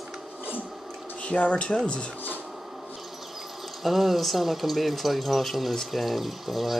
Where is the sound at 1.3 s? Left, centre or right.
Left.